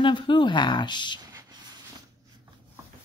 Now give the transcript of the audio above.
Of Who Hash.